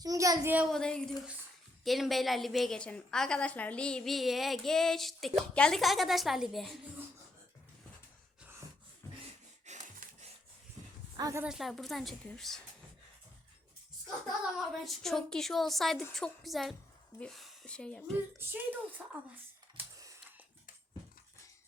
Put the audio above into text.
Şimdi gel diğer odaya gidiyoruz. Gelin beyler, Libya'ya geçelim. Arkadaşlar, Libya'ya geçtik. Geldik arkadaşlar Libya'ya. Arkadaşlar, buradan çekiyoruz. Üst katta adam var, ben çıkıyorum. Çok kişi olsaydık çok güzel bir şey yapacaktık. Şey de olsa Abbas.